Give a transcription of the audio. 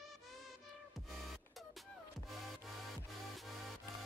(no speech)